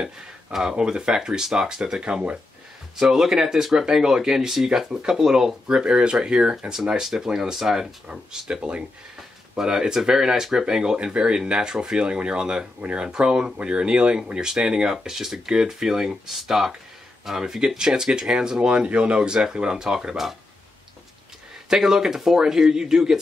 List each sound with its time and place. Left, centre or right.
0.5 s speech: centre
5.7 s speech: right
7.5 s speech: centre
8.3 s speech: right
21.6 s speech: centre